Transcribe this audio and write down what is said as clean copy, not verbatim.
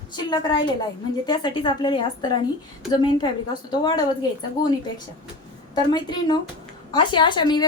शिल्लक राहिलेला आहे. म्हणजे त्यासाठीच आपल्याला हे अस्तर आणि जो मेन फॅब्रिक असतो तो वाढवत घ्यायचा गोणीपेक्षा. तर मैत्रिणींनो, अशी आशा मी.